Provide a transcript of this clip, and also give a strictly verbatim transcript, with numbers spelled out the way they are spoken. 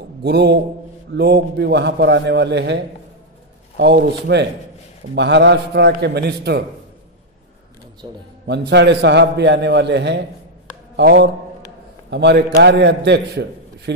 गुरु लोग भी वहाँ पर आने वाले हैं और उसमें महाराष्ट्र के मिनिस्टर मंसाड़े साहब भी आने वाले हैं और हमारे कार्य अध्यक्ष श्री।